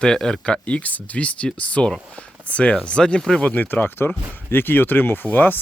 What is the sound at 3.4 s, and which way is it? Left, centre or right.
Speech, left.